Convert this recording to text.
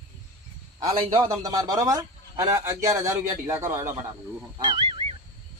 આ લઈને જાઓ તમે તમારે, બરોબર? અને 11,000 રૂપિયા ઢીલા કરો, હેડો ફટાફટ. હા.